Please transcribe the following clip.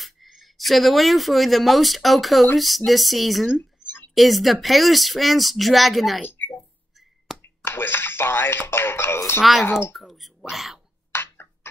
So the winner for the most OHKOs this season is the Paris France Dragonite. With 5 OHKOs. 5 OHKOs. Wow.